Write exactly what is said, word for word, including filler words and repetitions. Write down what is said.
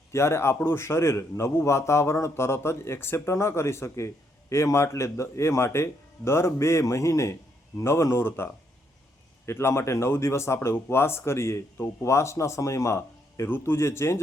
ત્યારે આપણું શરીર નવું વાતાવરણ તરત જ એક્સેપ્ટ ન કરી શકે. એ માટે એ માટે દર બે મહિને નવનોરતા. એટલા માટે નવ દિવસ આપણે ઉપવાસ કરીએ તો ઉપવાસના સમયમાં એ ઋતુ જે ચેન્જ.